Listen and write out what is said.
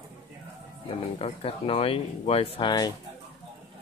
Là mình có kết nối wifi.